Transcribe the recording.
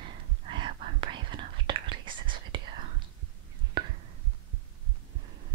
I hope I'm brave enough to release this video.